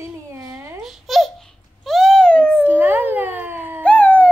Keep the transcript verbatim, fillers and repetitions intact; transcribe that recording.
It's Lala.